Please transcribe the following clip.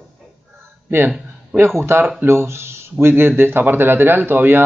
Bien, voy a ajustar los widgets de esta parte lateral. Todavía